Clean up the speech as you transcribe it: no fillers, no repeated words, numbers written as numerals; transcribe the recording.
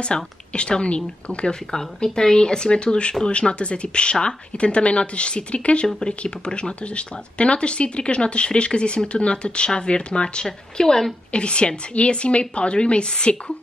Este é o menino com quem eu ficava. E tem, acima de tudo, as notas é tipo chá. E tem também notas cítricas. Eu vou por aqui para pôr as notas deste lado. Tem notas cítricas, notas frescas e acima de tudo nota de chá verde matcha, que eu amo. É viciante. E é assim meio powdery, meio seco.